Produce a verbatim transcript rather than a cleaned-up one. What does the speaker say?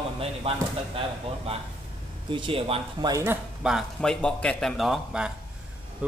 មិនមែនអីវ៉ាន់មកទៅតែបងប្អូនបាទគឺជាអីវ៉ាន់ថ្មីណាបាទថ្មីបកកេះតែម្ដងបាទ។